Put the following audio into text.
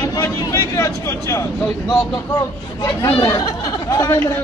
Pani wygrać chociaż! No to chodź. Dobra, stawiamy.